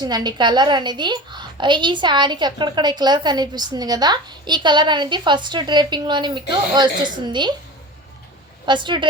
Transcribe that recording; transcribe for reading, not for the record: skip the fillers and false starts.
అండి కలర్ అనేది ఈ శారీకి అక్కడక్కడ కలర్ కనిపిస్తుంది కదా, ఈ కలర్ అనేది ఫస్ట్ డ్రేపింగ్లోనే మీకు వచ్చేస్తుంది. ఫస్ట్.